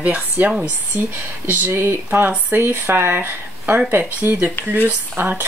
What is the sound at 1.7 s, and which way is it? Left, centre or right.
Speech, right.